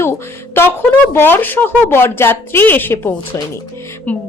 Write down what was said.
তখনও বর সহ বরযাত্রী এসে পৌঁছয়নি।